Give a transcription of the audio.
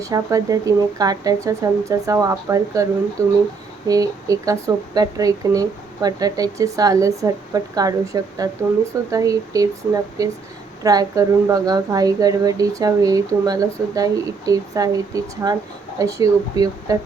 अशा पद्धतीने काट्याच्या चमच्याचा वापर करून तुम्ही हे एका सोप्या ट्रिकने बटाट्याचे सालं झटपट काढू शकता. तुम्हीसुद्धा ही टिप्स नक्कीच ट्राय करून बघा. घाई गडबडीच्या वेळी तुम्हालासुद्धा ही टिप्स आहे ती छान अशी उपयुक्त.